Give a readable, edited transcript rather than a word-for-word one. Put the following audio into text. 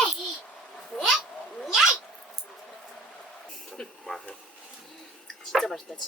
맛해. 진짜 맛있다.